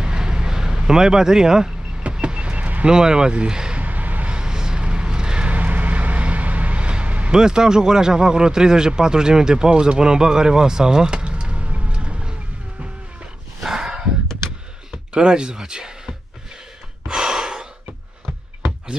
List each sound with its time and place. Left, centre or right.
0.0 s a sound: centre
2.1 s vehicle: right
2.9 s speech: centre
3.7 s a sound: right
4.3 s a sound: right
5.5 s vehicle: right
7.3 s a man's voice: centre
13.6 s snort: centre
15.1 s speech: right
17.1 s gasp: centre